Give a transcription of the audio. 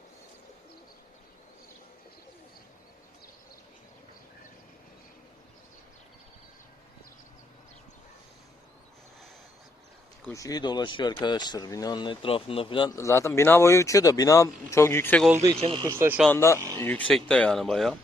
Kuş iyi dolaşıyor arkadaşlar binanın etrafında falan. Zaten bina boyu uçuyor da bina çok yüksek olduğu için kuş da şu anda yüksekte yani bayağı.